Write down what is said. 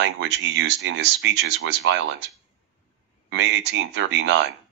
Language he used in his speeches was violent. May 1839.